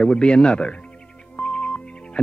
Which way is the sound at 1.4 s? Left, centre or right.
Centre.